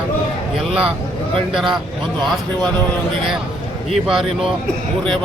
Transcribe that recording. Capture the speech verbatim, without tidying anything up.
ಎಲ್ಲ ಮುಖಂಡರ ಒಂದು ಆಶೀರ್ವಾದದೊಂದಿಗೆ ಈ ಬಾರಿನೂ ಮೂರನೇ.